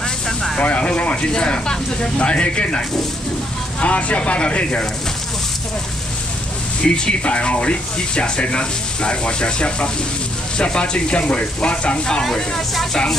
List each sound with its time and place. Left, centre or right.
0.6 s speech: left
3.8 s speech: left
6.8 s speech: left
12.2 s speech: centre